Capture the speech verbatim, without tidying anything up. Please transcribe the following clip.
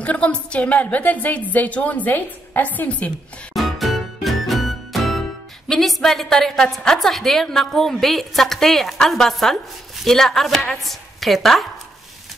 يمكنكم استعمال بدل زيت الزيتون زيت السمسم. بالنسبة لطريقة التحضير، نقوم بتقطيع البصل إلى أربعة قطع.